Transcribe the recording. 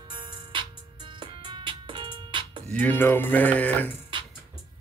You know, man.